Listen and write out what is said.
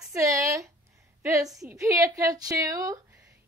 This Pikachu.